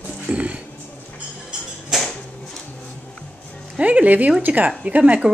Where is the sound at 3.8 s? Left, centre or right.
Right.